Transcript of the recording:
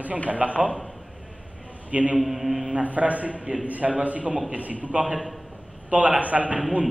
Que es la JOC, tiene una frase que dice algo así como que si tú coges toda la sal del mundo